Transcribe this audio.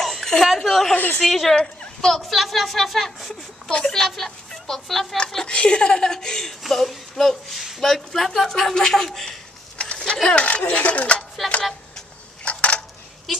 Caterpillar has a seizure. Poke, flap, flap, flap, flap. Poke, flap, flap. Poke, flap, flap, flap. Poke, flap, flap, flap, flap, flap. Flap, flap, flap, flap, flap. He's